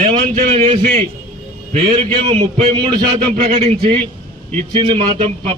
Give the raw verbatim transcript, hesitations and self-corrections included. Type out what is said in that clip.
నయవంచన చేసి పేరుకేమో ముప్పై మూడు శాతం ప్రకటించి ఇచ్చింది మాత్రం.